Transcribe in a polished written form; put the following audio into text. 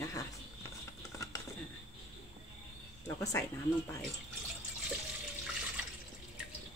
นะคะ เราก็ใส่น้ำลงไป